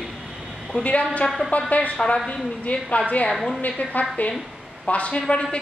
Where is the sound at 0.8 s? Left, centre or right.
Left.